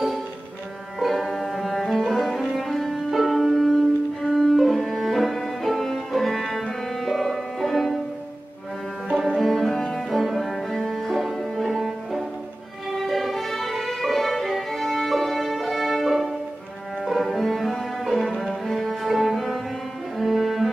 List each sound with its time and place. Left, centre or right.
0.9 s cello: centre
7.0 s music: centre
9.4 s music: centre
17.0 s cello: centre
18.7 s music: centre
20.2 s cello: centre